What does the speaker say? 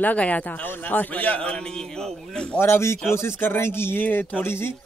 गया था। और अभी कोशिश कर रहे हैं कि ये थोड़ी सी।